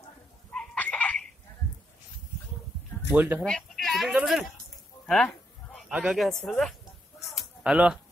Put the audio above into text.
બોલ તો ખરા. શૂટિંગ ચાલુ છે ને? હા. આગળ આગળ. હલો.